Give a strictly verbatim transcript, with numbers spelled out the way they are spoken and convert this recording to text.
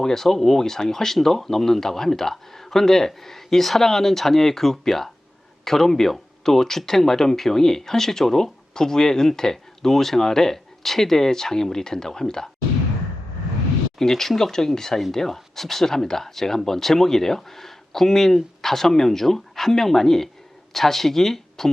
억에서 오억 이상이 훨씬 더 넘는다고 합니다. 그런데 이 사랑하는 자녀의 교육비와 결혼 비용, 또 주택 마련 비용이 현실적으로 부부의 은퇴, 노후 생활의 최대의 장애물이 된다고 합니다. 굉장히 충격적인 기사인데요. 씁쓸합니다. 제가 한번 제목이 이래요. 국민 다섯 명 중 한 명만이 자식이